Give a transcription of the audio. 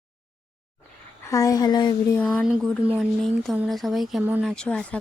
Hi hello everyone, good morning. তোমরা সবাই কেমন আছো? আশা